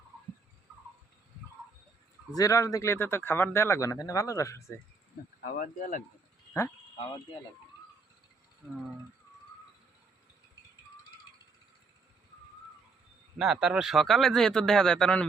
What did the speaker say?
যে রস দেখলে এতে তো খাবার দেওয়া লাগবে না, তাই না? ভালো রস আছে। না, খাবার দেওয়া লাগবে না। হ্যাঁ? খাবার দেওয়া লাগবে না। না, তারপর সকালে যেহেতু দেখা যায়, তার মানে।